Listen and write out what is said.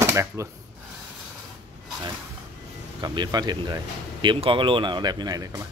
Đẹp luôn. Đấy. Cảm biến phát hiện người. Hiếm có cái lô nào nó đẹp như này đấy các bác.